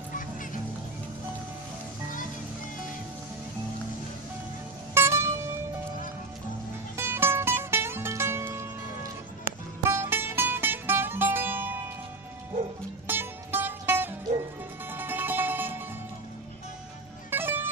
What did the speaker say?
(no speech)